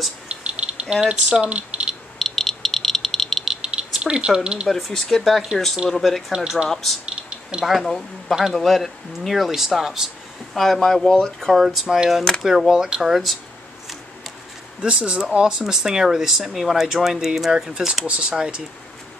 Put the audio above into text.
And it's pretty potent, but if you get back here just a little bit, it kind of drops. And behind the lead, it nearly stops. I have my wallet cards, my nuclear wallet cards. This is the awesomest thing ever they sent me when I joined the American Physical Society.